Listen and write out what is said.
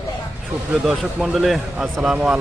সুপ্রিয় দর্শক মণ্ডলী, আসসালামু।